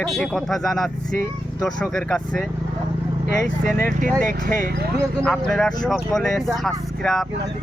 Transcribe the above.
একটি কথা জানাচ্ছি দর্শকের কাছে, এই চ্যানেলটি দেখে আপনারা সকলে সাবস্ক্রাইব।